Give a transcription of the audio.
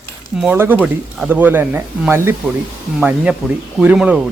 മുളക് പൊടി, അതുപോലെ തന്നെ മല്ലിപ്പൊടി, മഞ്ഞപ്പൊടി, കുരുമുളക് പൊടി.